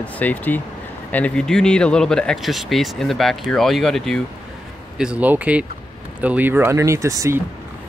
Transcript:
Safety. And if you do need a little bit of extra space in the back here, all you got to do is locate the lever underneath the seat.